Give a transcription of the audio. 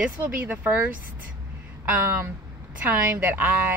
This will be the first time that I